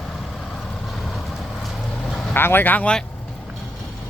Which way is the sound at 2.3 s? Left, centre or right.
Left.